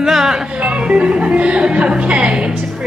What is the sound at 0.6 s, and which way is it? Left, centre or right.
Music, right.